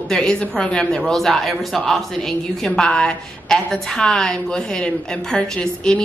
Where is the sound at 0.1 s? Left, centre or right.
Centre.